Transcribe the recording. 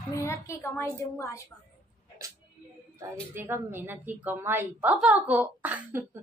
मेहनत की कमाई दूंगा आज पापा। तारिक देगा मेहनत की कमाई पापा को।